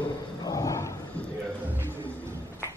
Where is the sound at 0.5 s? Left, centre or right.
Left.